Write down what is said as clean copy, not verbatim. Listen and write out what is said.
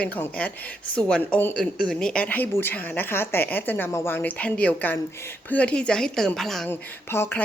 เป็นของแอด ส่วนองค์อื่นๆนี่แอดให้บูชานะคะ แต่แอดจะนำมาวางในแท่นเดียวกัน เพื่อที่จะให้เติมพลัง พอใคร